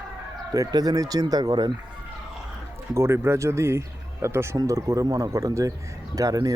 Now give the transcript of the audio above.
তো একটা জিনিস চিন্তা করেন, গরিবরা যদি এত সুন্দর করে মনে করেন যে গাড়ি নিয়ে।